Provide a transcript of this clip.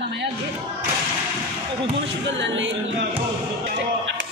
Mayag eh. Oo, mga sugar lalay.